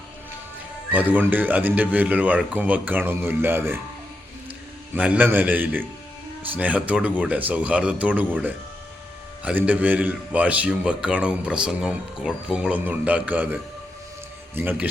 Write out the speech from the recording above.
അപ്പം അതുകൊണ്ട് അതിന്റെ പേരിലൊരു വഴക്കും വക്കാണൊന്നുമില്ലാതെ നല്ല നിലയിൽ സ്നേഹത്തോടു കൂടെ സൗഹാർദ്ദത്തോടു കൂടെ അതിന്റെ പേരിൽ വാശിയും വക്കാണവും പ്രസംഗവും കുഴപ്പങ്ങളൊന്നും ഉണ്ടാക്കാതെ നിങ്ങൾക്ക്.